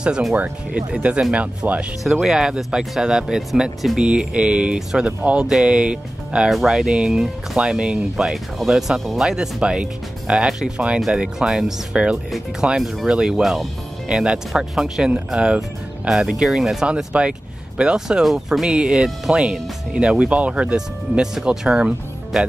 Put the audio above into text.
Doesn't work. It doesn't mount flush. So the way I have this bike set up, it's meant to be a sort of all-day riding, climbing bike. Although it's not the lightest bike, I actually find that it climbs really well. And that's part function of the gearing that's on this bike, but also for me, it planes. You know, we've all heard this mystical term that